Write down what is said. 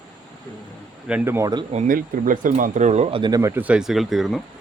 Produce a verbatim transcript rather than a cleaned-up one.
രണ്ട് മോഡൽ. ഒന്നിൽ triple XL മാത്രമേ ഉള്ളൂ, അതിന്റെ മറ്റു സൈസുകൾ തീർന്നു.